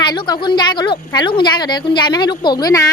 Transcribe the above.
ถ่ายรูปกับคุณยายก่อนลูก ถ่ายรูปคุณยายก่อน เดี๋ยวคุณยายไม่ให้ลูกโป่งด้วยนะ